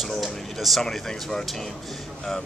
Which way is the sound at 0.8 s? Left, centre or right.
Centre.